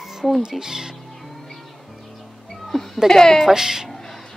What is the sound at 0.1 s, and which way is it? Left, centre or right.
Music, centre.